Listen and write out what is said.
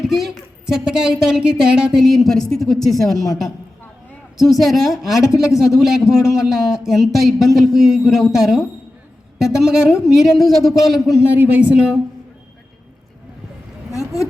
చెత్త కాగితానికి తేడా తెలియని పరిస్థితికి వచ్చేసామన్నమాట. చూసారా, ఆడపిల్లకి చదువు లేకపోవడం వల్ల ఎంత ఇబ్బందులకు గురవుతారో. పెద్దమ్మ గారు, మీరెందుకు చదువుకోవాలనుకుంటున్నారు ఈ వయసులో? నాకు